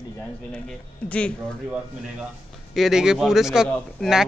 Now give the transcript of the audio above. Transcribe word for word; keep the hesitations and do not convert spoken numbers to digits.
Design मिलेंगे, जी। Embroidery work मिलेगा, full ये देखिए पूरे इसका वर्क मिलेगा, ऑल। नेक।